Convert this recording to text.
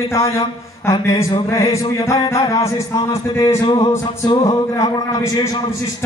अन्येषु ग्रहेषु यथा यथा राशिस्थानस्थितेषु सत्सु ग्रहगुणविशेषण विशिष्ट।